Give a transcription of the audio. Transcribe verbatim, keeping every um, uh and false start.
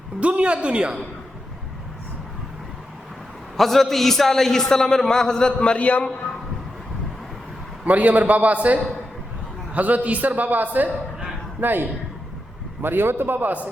দুনিয়া দুনিয়া। হজরত ঈসা আলাইহিস সালামের মা হজরত মারিয়াম, মারিয়ামের বাবা আছে? হজরত ঈসার বাবা আছে? নাই। মারিয়ামের তো বাবা আছে।